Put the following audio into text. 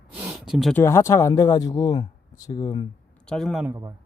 지금 저쪽에 하차가 안 돼가지고 지금 짜증나는가 봐요.